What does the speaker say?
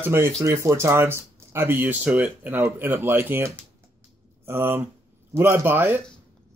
After maybe 3 or 4 times, I'd be used to it, and I would end up liking it. Would I buy it?